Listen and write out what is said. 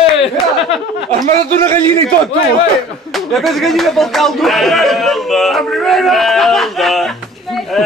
Has matat una gallina i tot, tu! Hi ha més gallina pel caldo. La primera!